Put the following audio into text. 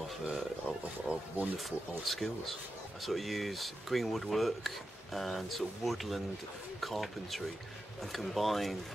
Of wonderful old skills. I sort of use green woodwork and sort of woodland carpentry and combine.